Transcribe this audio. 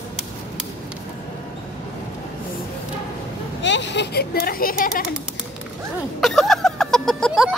Dorang heran.